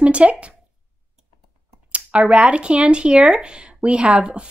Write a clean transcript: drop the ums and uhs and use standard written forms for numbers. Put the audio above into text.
Our radicand here, we have